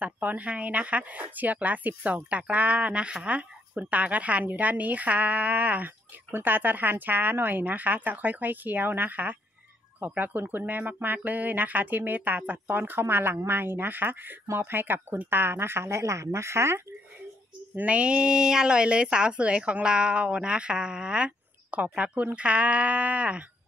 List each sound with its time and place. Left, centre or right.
0.0 s a woman's voice: right
17.8 s a woman's voice: right